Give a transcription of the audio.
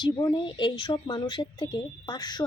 জীবনে এইসব মানুষের থেকে 500।